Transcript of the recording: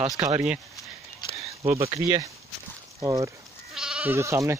घास खा रही हैं, वो बकरी है। और ये जो सामने।